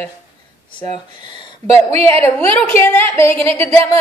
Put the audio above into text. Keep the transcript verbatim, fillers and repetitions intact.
So, but we had a little can that big and it did that much.